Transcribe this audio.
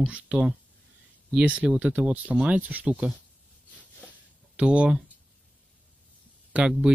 Что если вот это вот сломается штука, то как бы.